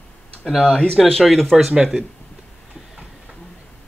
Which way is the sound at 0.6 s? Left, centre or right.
Centre.